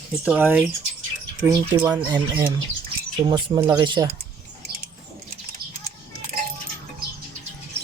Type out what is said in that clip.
Ito ay 21 mm. So mas malaki siya.